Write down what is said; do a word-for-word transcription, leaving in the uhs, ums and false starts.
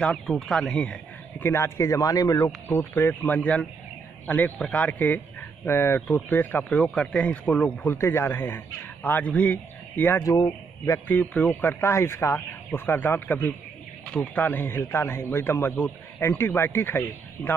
दांत टूटता नहीं है। लेकिन आज के ज़माने में लोग टूथपेस्ट, मंजन, अनेक प्रकार के टूथपेस्ट का प्रयोग करते हैं, इसको लोग भूलते जा रहे हैं। आज भी यह जो व्यक्ति प्रयोग करता है इसका, उसका दांत कभी टूटता नहीं, हिलता नहीं, एकदम मजबूत एंटीबायोटिक है ये। दांत।